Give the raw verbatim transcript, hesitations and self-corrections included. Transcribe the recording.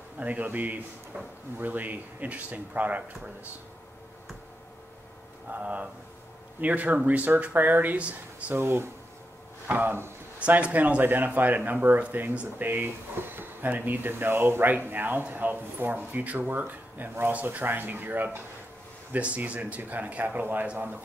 I think it'll be a really interesting product for this. Uh, near-term research priorities. So um, Science Panel's identified a number of things that they kind of need to know right now to help inform future work. And we're also trying to gear up this season to kind of capitalize on the